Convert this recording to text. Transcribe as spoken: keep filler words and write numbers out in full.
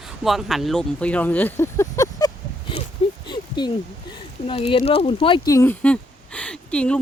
วางหันลมพี่น้องเอ้ย กิ่งพี่น้องเห็นว่าหุ่นห้อยกิ่ง กิ่ง.